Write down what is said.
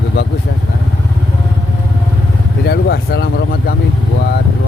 Lebih bagus ya sekarang. Tidak lupa salam hormat kami buat.